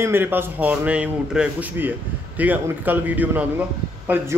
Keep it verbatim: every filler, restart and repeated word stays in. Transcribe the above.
मेरे पास हॉर्न है, हूटर है, कुछ भी है, ठीक है, उनकी कल वीडियो बना दूंगा। पर जो।